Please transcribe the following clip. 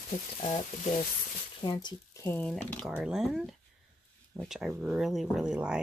Picked up this candy cane garland, which I really, really like.